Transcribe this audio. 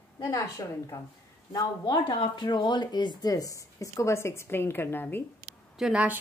The national income. Now what after all is this? इसको बस explain करना है अभी। जो नेशनल